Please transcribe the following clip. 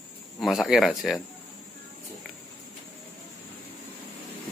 Masake rajan.